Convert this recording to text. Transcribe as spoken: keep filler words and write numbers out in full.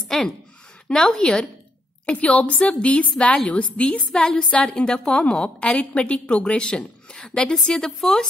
N. Now here, if you observe these values, these values are in the form of arithmetic progression. That is, here the first